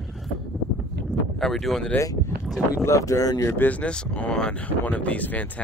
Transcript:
How are we doing today? We'd love to earn your business on one of these fantastic.